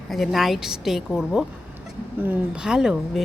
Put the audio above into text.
আজ night stay করব। ভালো।